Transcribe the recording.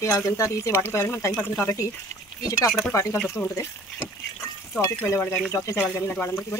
అదంతా తీసి వాటర్ పోయాలని మనకు టైం పడుతుంది కాబట్టి ఈ చిట్కా అప్పుడప్పుడు పాటించాల్సి వస్తూ ఉంటుంది. సో ఆఫీస్కి వెళ్ళే వాళ్ళు కానీ, జాబ్ చేసేవాళ్ళు కానీ, ఇలాంటి వాళ్ళందరికీ కూడా.